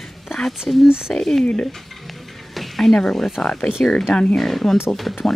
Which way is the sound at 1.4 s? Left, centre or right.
Left.